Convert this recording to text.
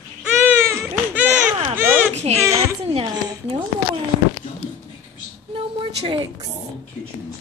Good job. Okay, that's enough. No more. No more tricks.